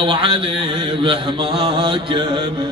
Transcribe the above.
وعلي بحماك.